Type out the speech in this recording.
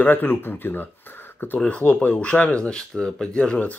Избирателю Путина, который, хлопая ушами, значит, поддерживает.